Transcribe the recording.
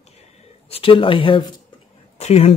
Still I have 300.